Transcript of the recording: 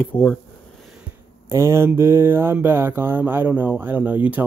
4. And I'm back. I don't know. You tell.